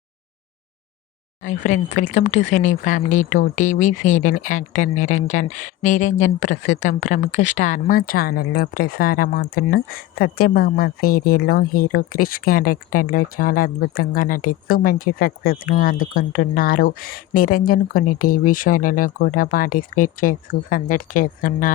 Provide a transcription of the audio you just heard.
Hi friends, welcome to Cine Family 2 TV serial actor Niranjan. Niranjan ప్రస్తుతం ప్రముఖ star మా ఛానల్లో ప్రసారమవుతున్న సత్యభామ సీరియల్లో హీరో క్రిష్ క్యారెక్టర్లో చాలా అద్భుతంగా నటిస్తూ మంచి సక్సెస్ను అందుకుంటున్నారు. నిరంజన్ కొన్ని టీవీ షోలలో కూడా పార్టిసిపేట్ చేస్తూ సందడి చేస్తున్నారు.